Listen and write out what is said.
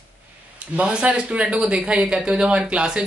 बहुत सारे स्टूडेंटों को देखा ये कहते हुए जब हमारी क्लासेस।